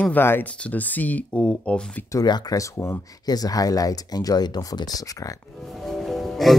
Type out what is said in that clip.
Invite to the CEO of Victoria Crest Home. Here's a highlight. Enjoy it. Don't forget to subscribe.